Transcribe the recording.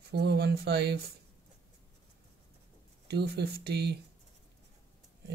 415, 250.